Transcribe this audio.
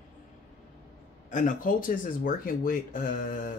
An occultist is working with a